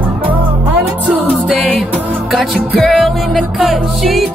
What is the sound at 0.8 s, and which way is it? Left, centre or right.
Music, right.